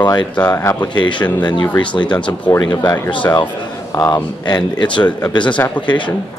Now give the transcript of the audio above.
Light application, and you've recently done some porting of that yourself. And it's a business application.